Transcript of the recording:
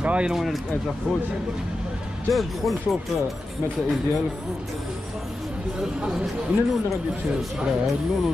هاي لون الاز اخوت، تدخل شوف المسائل ديالك. أنا اللون اللي غادي تبغي، هذا اللون.